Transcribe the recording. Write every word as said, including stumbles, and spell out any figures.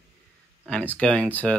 And it's going to